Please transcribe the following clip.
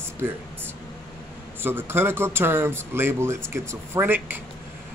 Spirits. So the clinical terms label it schizophrenic.